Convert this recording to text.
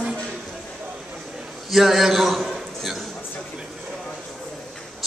Yeah, go on. Yeah.